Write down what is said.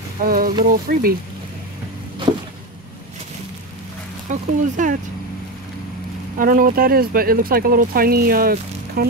A little freebie. How cool is that? I don't know what that is, but it looks like a little tiny